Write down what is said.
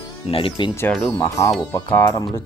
నడిపించాడు, మహా ఉపకారములు.